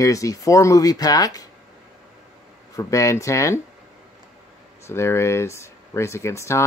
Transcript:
Here's the 4-movie pack for Ben 10. So there is Race Against Time.